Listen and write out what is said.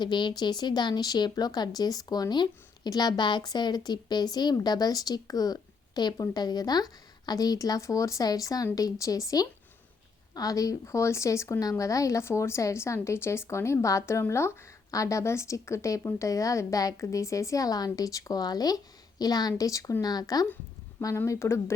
వేడి చేసి దాన్ని షేప్లో కట్ చేసుకొని ఇట్లా బ్యాక్ సైడ్ తిప్పేసి double stick tape ఉంటుంది కదా, అది ఇట్లా 4 సైడ్స్ అంటించేసి అది హోల్స్ చేసుకున్నాం కదా, ఇలా 4 సైడ్స్ అంటించేసుకొని బాత్రూంలో ఆ double stick tape ఉంటుంది కదా, అది బ్యాక్ తీసేసి అలా అంటించుకోవాలి. ఇలా అంటించుకున్నాక మనం ఇప్పుడు.